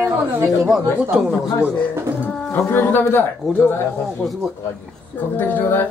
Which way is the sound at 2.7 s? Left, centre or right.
Left.